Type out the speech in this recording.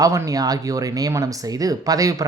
லாவண்யா ஆகியோரை நியமனம் செய்து பதவி.